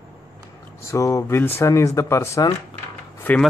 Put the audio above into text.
So Wilson is the person famous.